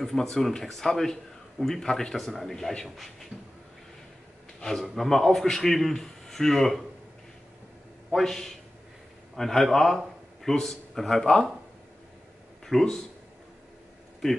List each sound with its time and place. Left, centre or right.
0.0 s a man's voice: centre
4.6 s speech: centre
8.1 s a man's voice: centre
12.6 s speech: centre